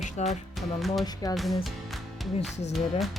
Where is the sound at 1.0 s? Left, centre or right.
Centre.